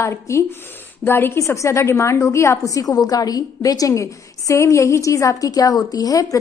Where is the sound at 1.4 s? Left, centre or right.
Left.